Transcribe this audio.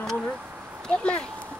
Over. Get mine.